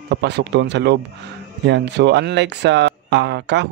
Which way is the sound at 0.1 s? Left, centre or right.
Right.